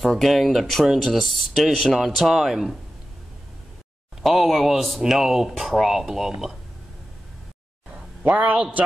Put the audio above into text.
For getting the train to the station on time. Oh, it was no problem. Well